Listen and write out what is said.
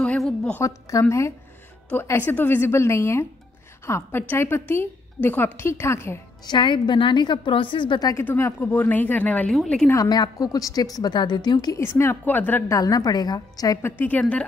है वो बहुत कम है, तो ऐसे तो विजिबल नहीं है। हाँ, पर चाय पत्ती देखो आप ठीक ठाक है। चाय बनाने का प्रोसेस बता के तो मैं आपको बोर नहीं करने वाली हूँ, लेकिन हाँ मैं आपको कुछ टिप्स बता देती हूँ कि इसमें आपको अदरक डालना पड़ेगा। चाय पत्ती के अंदर।